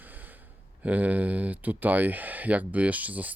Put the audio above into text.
Tutaj jakby jeszcze zostało.